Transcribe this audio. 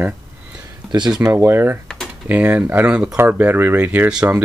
This is my wire, and I don't have a car battery right here, so I'm